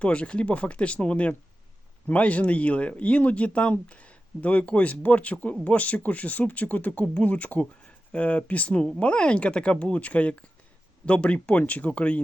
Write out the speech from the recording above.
Теж хліба фактично вони майже не їли. Іноді там до якогось борщику чи супчику таку булочку пісну. Маленька така булочка, як добрий пончик український.